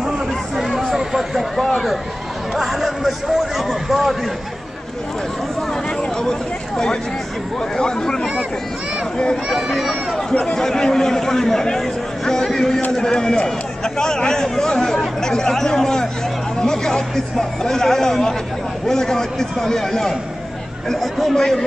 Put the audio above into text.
شرفة دبابة، أحلى مسؤولي دبابي. طيب جايبين ويانا كلمات، جايبين ويانا بيانات، بس الظاهر الحكومة ما قاعد تسمع لا البيان ولا قاعد تسمع الإعلان. الحكومة.